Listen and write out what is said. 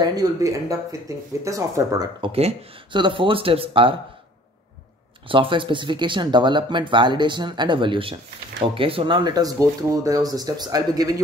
End you will be end up with the software product. Okay, so the four steps are software specification, development, validation and evaluation. Okay, so now let us go through those steps. I'll be giving you